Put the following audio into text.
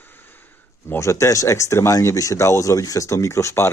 Może też ekstremalnie by się dało zrobić przez tą mikroszparkę.